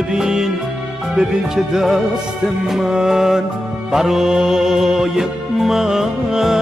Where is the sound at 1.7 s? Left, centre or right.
Centre.